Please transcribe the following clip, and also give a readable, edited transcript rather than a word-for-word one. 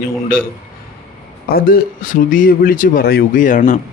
കൊണ്ട് അത് ശ്രുതിയെ വിളിച്ചു പറയുകയാണ്.